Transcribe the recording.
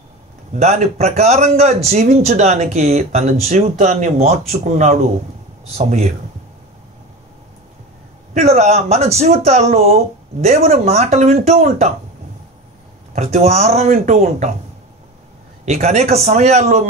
దాని ప్రకారంగా జీవించడానికి తన జీవితాన్ని మార్చుకున్నాడు సమూయేలు. పిల్లరా, మన జీవితాల్లో దేవుని మాటలు వింటూ ఉంటాం, ప్రతి వారం వింటూ ఉంటాం. ఇక అనేక సమయాల్లో.